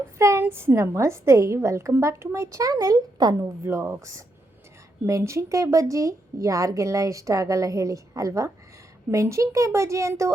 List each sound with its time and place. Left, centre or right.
0.2 s a woman's voice: right
3.6 s a woman's voice: right